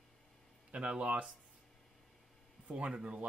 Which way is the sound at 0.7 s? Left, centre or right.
Right.